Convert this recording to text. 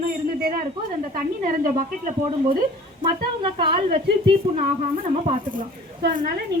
இருந்துகிட்டே தான் இருக்கும். அது அந்த தண்ணி நிறைஞ்ச பக்கெட்ல போடும்போது மற்றவங்க கால் வச்சு தீப்புண் ஆகாம நம்ம பார்த்துக்கலாம். ஸோ அதனால நீங்க